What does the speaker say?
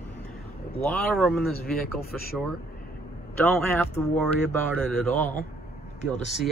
A lot of room in this vehicle for sure. Don't have to worry about it at all. Be able to see.